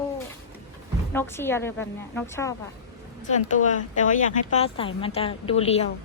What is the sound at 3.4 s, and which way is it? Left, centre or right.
A woman's voice, left.